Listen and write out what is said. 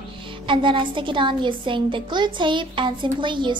And then I stick it on using the glue tape and simply use